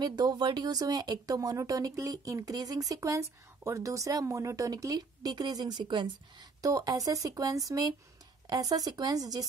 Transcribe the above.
में दो word use हुए हैं, एक तो monotonically increasing sequence और दूसरा monotonically decreasing sequence. तो ऐसे सीक्वेंस में, ऐसा सीक्वेंस जिस